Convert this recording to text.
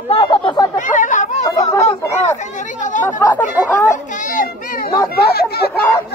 Nos vas a empujar. Nos vas a empujar. Nos vas a empujar.